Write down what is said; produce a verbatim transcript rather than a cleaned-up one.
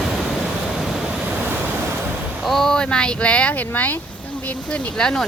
โอ้ยมาอีกแล้วเห็นไหมเครื่องบินขึ้นอีกแล้วหนน